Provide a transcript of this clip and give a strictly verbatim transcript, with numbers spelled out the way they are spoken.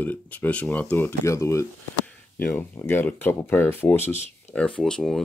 It, especially when I throw it together with, you know, I got a couple pair of Forces, Air Force Ones.